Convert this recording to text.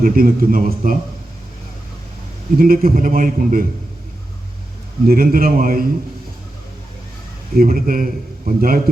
കെട്ടി നിൽക്കുന്ന അവസ്ഥ. ഇതിന്റെയൊക്കെ ഫലമായി കൊണ്ട് നിരന്തരമായി ഇവിടുത്തെ പഞ്ചായത്ത്.